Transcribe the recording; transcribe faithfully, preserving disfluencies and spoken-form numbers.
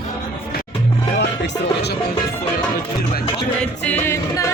Ne var? Ekstra olacak soya bence.